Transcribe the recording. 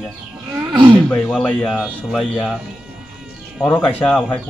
Public bai walaiya, sulaiya. Oro kaisa abo hai.